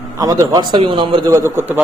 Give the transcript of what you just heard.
আমাদের WhatsApp imo নম্বরে যোগাযোগ করতে পারবেন।